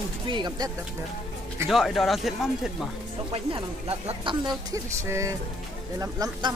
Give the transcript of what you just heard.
Pi kam det det. I doh, i doh da thied ma, thied ma. Tok ba nya la tam da thied se. Lam tam.